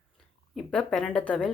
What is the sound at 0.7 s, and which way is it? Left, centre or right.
Speech, centre.